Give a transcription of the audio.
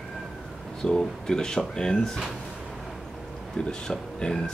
So take the sharp ends,